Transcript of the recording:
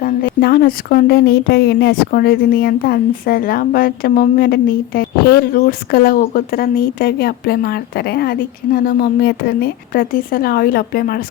ಅಂದರೆ ನಾನು ಹಚ್ಕೊಂಡ್ರೆ ನೀಟಾಗಿ ಎಣ್ಣೆ ಹಚ್ಕೊಂಡಿದ್ದೀನಿ ಅಂತ ಅನ್ಸಲ್ಲ. ಬಟ್ ಮಮ್ಮಿ ಅಂದರೆ ನೀಟಾಗಿ ಹೇರ್ ರೂಟ್ಸ್ಗೆಲ್ಲ ಹೋಗೋ ಥರ ನೀಟಾಗಿ ಅಪ್ಲೈ ಮಾಡ್ತಾರೆ. ಅದಕ್ಕೆ ನಾನು ಮಮ್ಮಿ ಹತ್ರನೇ ಪ್ರತಿ ಸಲ ಆಯಿಲ್ ಅಪ್ಲೈ.